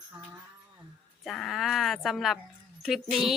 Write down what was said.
ค่ะ จ้าสำหรับคลิปนี้